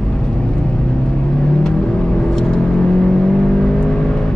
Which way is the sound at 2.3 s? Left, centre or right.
Centre.